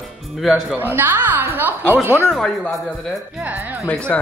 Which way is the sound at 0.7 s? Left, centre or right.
Right.